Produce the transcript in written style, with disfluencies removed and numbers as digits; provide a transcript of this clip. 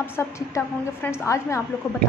आप सब ठीक ठाक होंगे। फ्रेंड्स, आज मैं आप लोग को बता